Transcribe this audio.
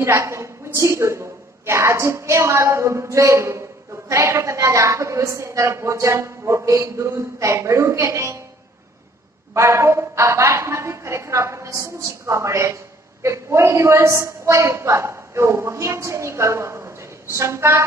રાખીને પૂછી જોજો કે આજે તે મારું મોઢું જોયેલું તો ખરેખર તને આજે આખો દિવસની અંદર ભોજન, રોટલી, દૂધ કઈ મળ્યું કે નહીં? બાળકો, આ પાઠમાંથી ખરેખર આપણને શું શીખવા મળે છે કે કોઈ દિવસ કોઈ ઉપર એવો વહેમ છે નહીં કરવો ન જોઈએ, શંકા.